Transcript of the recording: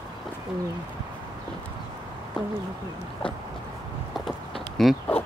Don't look like Hmm?